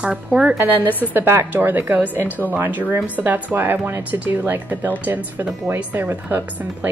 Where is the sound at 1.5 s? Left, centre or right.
Right.